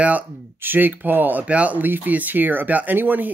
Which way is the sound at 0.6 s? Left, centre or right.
Right.